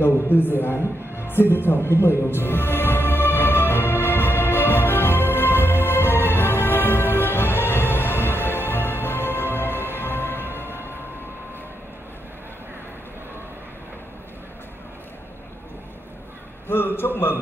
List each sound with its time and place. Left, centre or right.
0.0 s music: left
16.6 s a man's voice: left